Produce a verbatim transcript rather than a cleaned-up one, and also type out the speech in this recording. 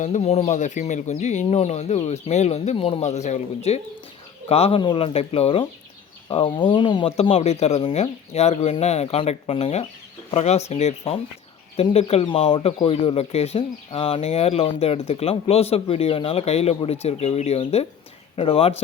வந்து மூணு மாத ஃபீமேல் குஞ்சு, இன்னொன்று வந்து மேல் வந்து மூணு மாத சேவல் குஞ்சு. காக நூலான் டைப்பில் வரும். மூணு மொத்தமாக அப்படியே தர்றதுங்க. யாருக்கு வேணால் காண்டாக்ட் பண்ணுங்கள். பிரகாஷ் இண்டியன் ஃபார்ம், திண்டுக்கல் மாவட்டம், கோயிலூர் லொக்கேஷன். நீங்கள் நேரில் வந்து எடுத்துக்கலாம். க்ளோஸ்அப் வீடியோ வேணாலும் கையில் பிடிச்சிருக்க வீடியோ வந்து என்னோடய வாட்ஸ்அப்.